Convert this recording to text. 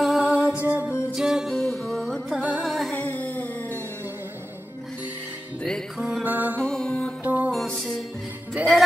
जब जब होता है, देखो ना होठों से तेरा।